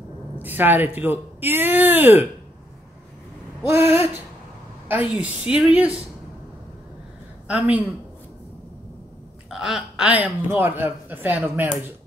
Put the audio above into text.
Decided to go, ew! What? Are you serious? I mean, I am not a fan of marriage.